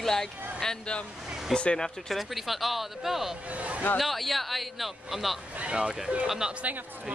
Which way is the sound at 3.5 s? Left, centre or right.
Right.